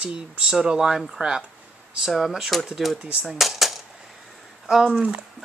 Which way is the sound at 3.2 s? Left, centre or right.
Centre.